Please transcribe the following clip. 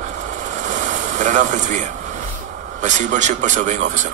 मेरा नाम पृथ्वी है। मैं सीबर्ड शिप पर सर्वेइंग ऑफिसर।